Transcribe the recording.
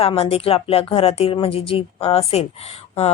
सामान देखील आपल्या घरातील म्हणजे जी असेल.